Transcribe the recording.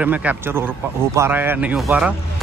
में कैप्चर हो पा रहा है या नहीं हो पा रहा।